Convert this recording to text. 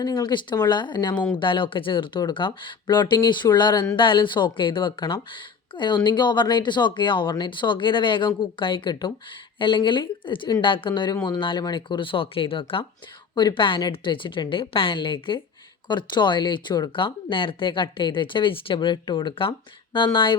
നിങ്ങൾക്ക് ഇഷ്ടമുള്ള പിന്നെ മൂങ് ദാലൊക്കെ ചേർത്ത് കൊടുക്കാം. ബ്ലോട്ടിങ് ഇഷ്യൂ ഉള്ളവർ എന്തായാലും സോക്ക് ചെയ്ത് വെക്കണം. ഒന്നെങ്കിൽ ഓവർനൈറ്റ് സോക്ക് ചെയ്യാം. ഓവർനൈറ്റ് സോക്ക് ചെയ്താൽ വേഗം കുക്കായി കിട്ടും. അല്ലെങ്കിൽ ഉണ്ടാക്കുന്ന ഒരു 3-4 മണിക്കൂർ സോക്ക് ചെയ്ത് വെക്കാം. ഒരു പാൻ എടുത്ത് വെച്ചിട്ടുണ്ട്. പാനിലേക്ക് കുറച്ച് ഓയിൽ ഒഴിച്ച് കൊടുക്കാം. നേരത്തെ കട്ട് ചെയ്ത് വെച്ച വെജിറ്റബിൾ ഇട്ട് കൊടുക്കാം. നന്നായി.